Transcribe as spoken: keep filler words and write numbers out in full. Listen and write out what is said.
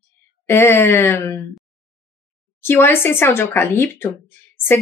É, que o óleo essencial de eucalipto,